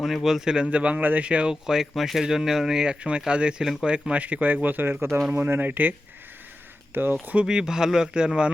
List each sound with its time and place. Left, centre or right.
0.0 s speech: centre
1.6 s speech: centre
3.6 s speech: centre
3.8 s speech: centre
6.9 s speech: right
7.4 s speech: centre